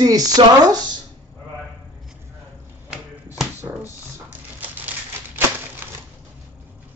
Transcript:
Saros. Saros.